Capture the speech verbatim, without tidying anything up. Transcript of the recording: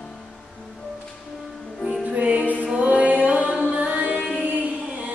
We pray for your mighty hand.